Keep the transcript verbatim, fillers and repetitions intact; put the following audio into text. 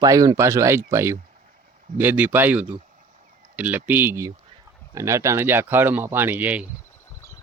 પાયું ને પાછું આજ પાયું, બે દી પાયું તું એટલે પી ગયું. અને અટાણે જ્યાં ખડમાં પાણી જાય.